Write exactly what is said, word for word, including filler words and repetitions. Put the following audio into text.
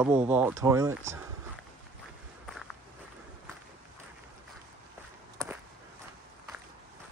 Double vault toilets.